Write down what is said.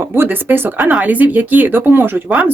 Буде список аналізів, які допоможуть вам.